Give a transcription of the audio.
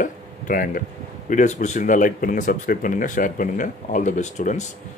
Triangle. Videos பிடிச்சிருந்தால் like பண்ணுங்கள், subscribe பண்ணுங்கள், ஷேர் பண்ணுங்கள். All the best students.